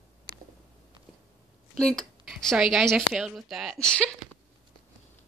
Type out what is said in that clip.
Blink. Sorry guys, I failed with that.